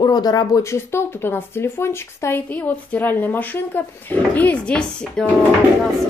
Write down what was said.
рода рабочий стол. Тут у нас телефончик стоит и вот стиральная машинка. И здесь у нас